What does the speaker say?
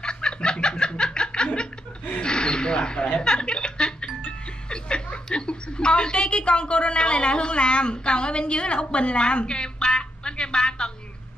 Nhìn cái mặt rồi hết. Không, cái con corona này là Hương làm, còn ở bên dưới là Út Bình làm. Bánh kem 3 tầng.